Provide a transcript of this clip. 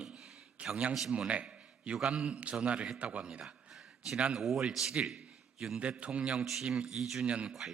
경향신문에 유감 전화를 했다고 합니다. 지난 5월 7일 윤 대통령 취임 2주년